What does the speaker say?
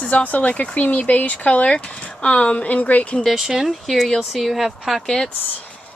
This is also like a creamy beige color, in great condition. Here you'll see you have pockets.